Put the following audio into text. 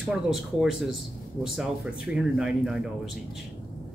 Each one of those courses will sell for $399 each.